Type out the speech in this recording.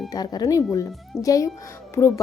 তার কারণেই বললাম। যাই হোক, পুরো।